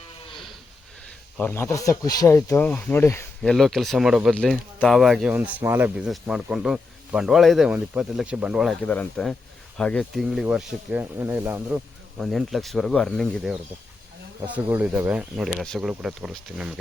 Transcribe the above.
ಅವ್ರು ಮಾತಾಡ್ಸೋಕೆ ಖುಷಿ ಆಯಿತು ನೋಡಿ. ಎಲ್ಲೋ ಕೆಲಸ ಮಾಡೋ ಬದಲು ತಾವಾಗಿ ಒಂದು ಸ್ಮಾಲಾಗಿ ಬಿಸ್ನೆಸ್ ಮಾಡಿಕೊಂಡು, ಬಂಡವಾಳ ಇದೆ, ಒಂದು 25 ಲಕ್ಷ ಬಂಡವಾಳ ಹಾಕಿದಾರಂತೆ. ಹಾಗೆ ತಿಂಗಳಿಗೆ ವರ್ಷಕ್ಕೆ ಏನೇ ಇಲ್ಲ ಅಂದರೂ ಒಂದು 8 ಲಕ್ಷವರೆಗೂ ಅರ್ನಿಂಗ್ ಇದೆ ಅವ್ರದ್ದು. ಹಸುಗಳು ಇದ್ದಾವೆ ನೋಡಿ, ಹಸುಗಳು ಕೂಡ ತೋರಿಸ್ತೀನಿ ನಿಮಗೆ.